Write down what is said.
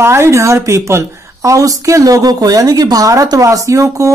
Her people, और उसके लोगों को यानी कि भारतवासियों को।